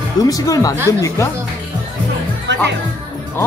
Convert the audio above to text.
음식을 만듭니까? 맞아요.